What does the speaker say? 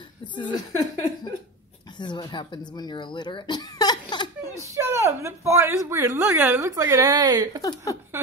This is what happens when you're illiterate. Shut up! The font is weird. Look at it. It looks like an A.